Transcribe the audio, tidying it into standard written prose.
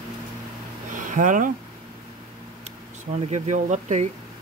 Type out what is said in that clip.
I don't know. Just wanted to give the old update.